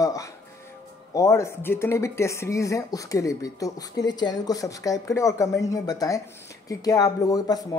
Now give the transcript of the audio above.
और जितने भी टेस्ट सीरीज़ हैं उसके लिए भी। तो उसके लिए चैनल को सब्सक्राइब करें और कमेंट में बताएं कि क्या आप लोगों के पास।